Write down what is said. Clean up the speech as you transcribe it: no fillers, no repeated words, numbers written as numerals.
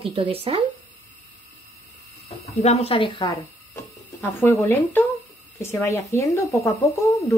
Poquito de sal y vamos a dejar a fuego lento que se vaya haciendo poco a poco.